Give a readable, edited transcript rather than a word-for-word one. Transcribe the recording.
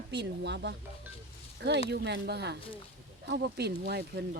ปิ้นหัวบ่ เคยอยู่แม่นบ่ค่ะ เฮาบ่ปิ้นหัวให้เพิ่นบ่